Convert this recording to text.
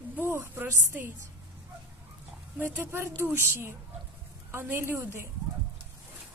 Бог простить. Ми тепер душі, а не люди.